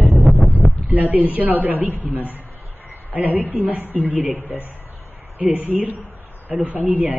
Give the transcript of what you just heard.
La atención a otras víctimas, a las víctimas indirectas, es decir, a los familiares.